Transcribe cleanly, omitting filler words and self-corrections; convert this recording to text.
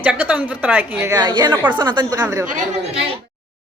ಜಗ್ಗ ತಗೊಂಡ್ಬಿಡ್ತಾರ ಆಕಿ. ಈಗ ಏನೋ ಕೊಡ್ಸೋಣ ಅಂತ ನಿಂತ್ಕೊಂಡ್ರಿ ಇವ್ರು.